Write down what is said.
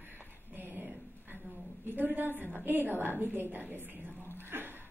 で、リトルダンサーの映画は見ていたんですけれども。